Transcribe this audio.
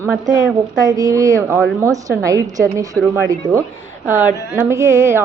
ಮತ್ತೆ ಹೋಗ್ತಾ ಇದ್ದೀವಿ. Almost night journey ಶುರು ಮಾಡಿದ್ದು ನಮಗೆ.